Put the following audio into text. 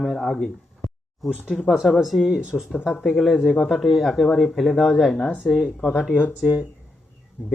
আগে। পুষ্টির পাশাপাশি সুস্থ থাকতে গেলে যে কথাটি একেবারেই ফেলে দেওয়া যায় না, সে কথাটি হচ্ছে।